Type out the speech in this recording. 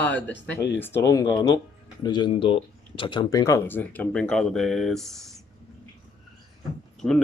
ですね。はい、ストロンガーのレジェンド、じゃあキャンペーンカードですね。キャンペーンカードです。仮面。